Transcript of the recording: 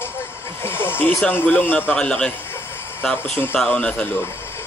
Isang gulong napakalaki. Tapos yung tao nasa loob.